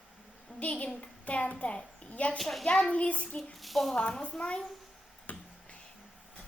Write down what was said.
Digging TNT. Якщо я англійський погано знаю.